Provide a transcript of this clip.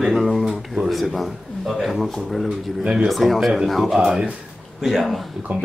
နှလုံးလုံးထည့်စစ်ပါမယ်ဒါမှ compare လုပ်ကြည့်လို့ Then we will compare the two eyes. 会讲吗？ We compare.